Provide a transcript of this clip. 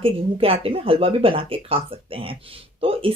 के गेहूं के आटे में हलवा भी बना के खा सकते हैं। तो इस